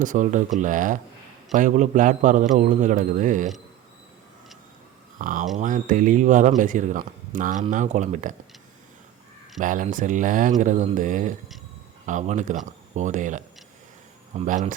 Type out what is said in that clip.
சொல்கிறதுக்குள்ளே பயப்புள்ள பிளாட்ஃபாரத்தில் விழுந்து கிடக்குது. அவன் தெளிவாக தான் பேசியிருக்கிறான், நான் தான் குழம்பிட்டேன். பேலன்ஸ் இல்லைங்கிறது வந்து அவனுக்கு தான் போதையில். அவன் பேலன்ஸ்.